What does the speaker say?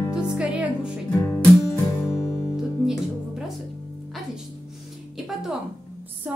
Тут скорее оглушение. Тут нечего выбрасывать. Отлично. И потом.